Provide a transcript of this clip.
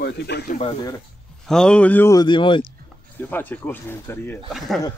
Ti pojećem bajadere. Au, ljudi moji. Jebaće kožni interijer.